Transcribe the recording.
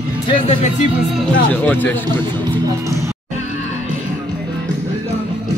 Gest de bețiv în spital. Orice și.